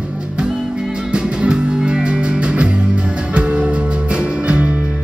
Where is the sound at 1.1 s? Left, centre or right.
Centre.